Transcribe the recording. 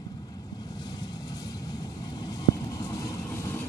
(no speech)